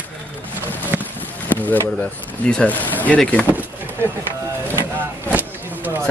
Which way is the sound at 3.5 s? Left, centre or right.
Right.